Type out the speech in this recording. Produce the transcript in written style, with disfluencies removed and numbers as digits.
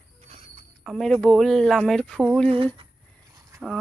আমের বোল, আমের ফুল।